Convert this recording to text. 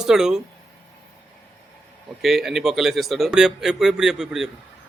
వస్తాడు. ఓకే, అన్ని బొక్కలు వేసేస్తాడు. ఇప్పుడు చెప్పు, ఇప్పుడు చెప్పు, ఇప్పుడు చెప్పు.